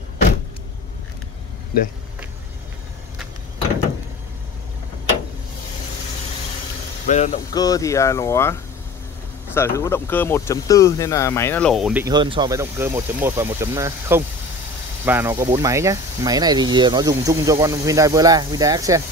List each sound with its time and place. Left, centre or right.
7.1 s speech: left
7.5 s speech: centre